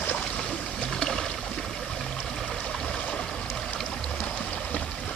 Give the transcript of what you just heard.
(no speech)